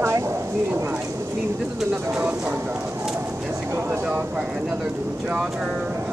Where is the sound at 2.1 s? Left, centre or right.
Right.